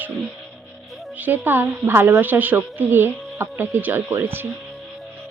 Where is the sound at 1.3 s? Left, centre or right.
Right.